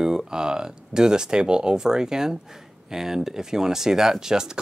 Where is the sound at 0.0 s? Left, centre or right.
Centre.